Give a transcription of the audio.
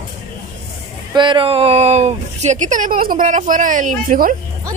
Pero si aquí también podemos comprar afuera el frijol.